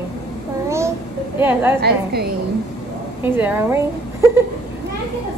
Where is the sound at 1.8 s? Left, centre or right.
Right.